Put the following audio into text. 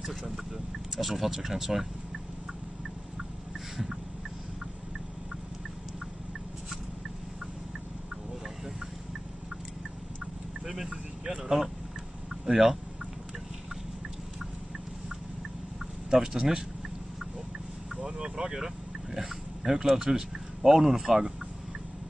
Fahrzeugschein bitte. Achso, Fahrzeugschein, sorry. Oh, danke. Filmen Sie sich gerne, oder? Hallo. Ja. Okay. Darf ich das nicht? Doch. War nur eine Frage, oder? Ja, klar, natürlich. War auch nur eine Frage.